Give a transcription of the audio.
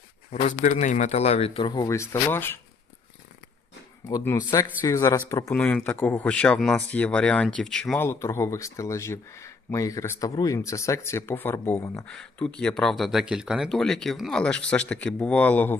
Розбірний металевий торговий стелаж. Одну секцію зараз пропонуємо такого, хоча в нас є варіантів чимало торгових стелажів. Ми їх реставруємо, ця секція пофарбована. Тут є, правда, декілька недоліків, ну, але ж все ж таки бувалого.